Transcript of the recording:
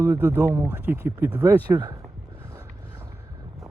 Додому тільки під вечір.